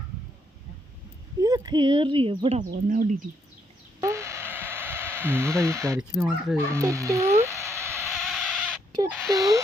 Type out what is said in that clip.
ഇത് കേറി എവിടെ പോന്നെ? അവിടെ ഇരി. ഇവിടെ ഈ കരച്ചിൽ മാത്രമേ കേൾക്കുന്നുള്ളൂ. ചുറ്റു.